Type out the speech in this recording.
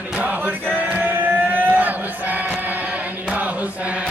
या हुसैन, या हुसैन, या हुसैन।